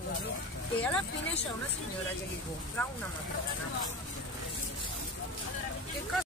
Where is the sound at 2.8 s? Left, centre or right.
Centre.